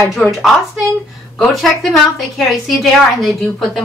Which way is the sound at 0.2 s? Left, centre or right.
Centre.